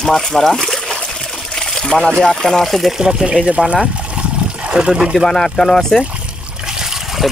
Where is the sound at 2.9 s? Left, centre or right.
Centre.